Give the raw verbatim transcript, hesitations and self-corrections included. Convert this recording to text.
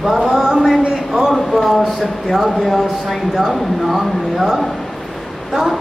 बाबा मैंने और पास सत्या गया, साईं दा नाम लिया। ता।